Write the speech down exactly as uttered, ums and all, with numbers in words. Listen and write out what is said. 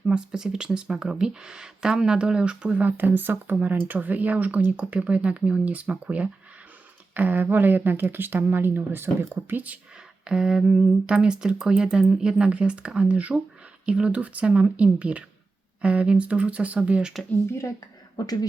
Ma specyficzny smak robi. Tam na dole już pływa ten sok pomarańczowy. Ja już go nie kupię, bo jednak mi on nie smakuje. E, wolę jednak jakiś tam malinowy sobie kupić. Tam jest tylko jeden, jedna gwiazdka anyżu i w lodówce mam imbir, e, więc dorzucę sobie jeszcze imbirek. Oczywiście.